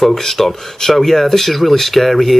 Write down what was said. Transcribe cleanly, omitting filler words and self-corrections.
Focused on. So yeah, this is really scary here.